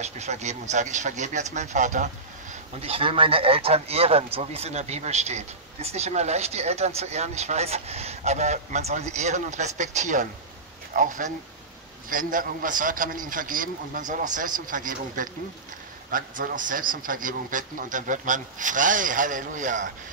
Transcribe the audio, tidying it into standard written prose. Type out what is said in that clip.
Beispiel vergeben und sage, ich vergebe jetzt meinem Vater und ich will meine Eltern ehren, so wie es in der Bibel steht. Ist nicht immer leicht, die Eltern zu ehren, ich weiß, aber man soll sie ehren und respektieren. Auch wenn da irgendwas war, kann man ihnen vergeben und man soll auch selbst um Vergebung bitten. Man soll auch selbst um Vergebung bitten und dann wird man frei. Halleluja.